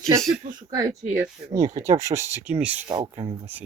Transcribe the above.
Зараз я пошукаю, чи є широкі. Ні, хоча б щось з якимись вставками, бо це.